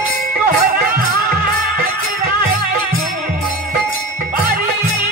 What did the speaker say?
तोहरा।